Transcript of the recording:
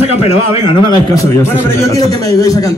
A capela, va, venga, no me hagáis caso. Yo Bueno, pero yo quiero que me ayudéis a cantar.